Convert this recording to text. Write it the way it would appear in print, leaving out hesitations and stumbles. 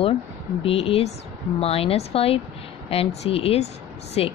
B is -5 and C is 6.